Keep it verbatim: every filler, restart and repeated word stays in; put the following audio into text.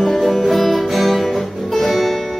(no speech)